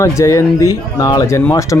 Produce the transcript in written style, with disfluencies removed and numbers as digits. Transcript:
Jayanti നാളെ, ജന്മാഷ്ടമി.